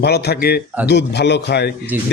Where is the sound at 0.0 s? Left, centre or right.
Left.